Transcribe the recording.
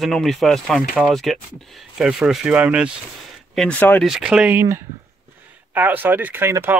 They're normally first time cars, go through a few owners. Inside is clean. Outside is clean apart